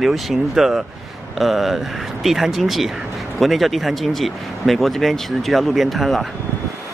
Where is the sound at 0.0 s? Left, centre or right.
Centre.